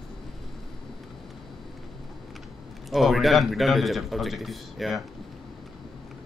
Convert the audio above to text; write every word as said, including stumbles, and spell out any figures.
Oh, we're done. We're done with the objectives. Yeah.